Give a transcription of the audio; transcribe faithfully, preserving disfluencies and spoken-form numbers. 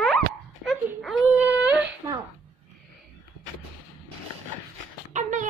Mau.